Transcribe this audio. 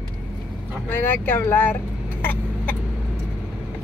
No hay nada que hablar.